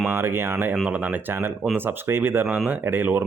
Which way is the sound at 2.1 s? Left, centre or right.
Right.